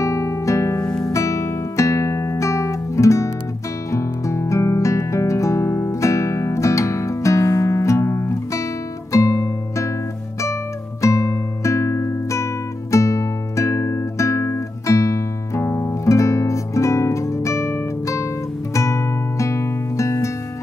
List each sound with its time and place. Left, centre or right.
0.0 s music: left
0.8 s music: centre
1.1 s music: left
12.9 s guitar: left